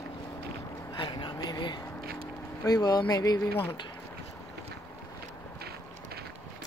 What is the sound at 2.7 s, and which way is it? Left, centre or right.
Speech, left.